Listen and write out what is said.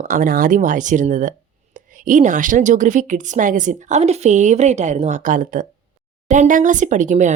അവൻ ആദ്യം വായിച്ചിരുന്നത്. ഈ national geography kids magazine അവന്റെ ഫേവറേറ്റ് ആയിരുന്നു ആ കാലത്ത്. രണ്ടാം ക്ലാസ്സിൽ പഠിക്കുമ്പോഴാണ്.